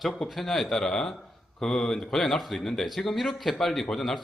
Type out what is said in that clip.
접고 펴냐에 따라 그 고장이 날 수도 있는데, 지금 이렇게 빨리 고장 날 수.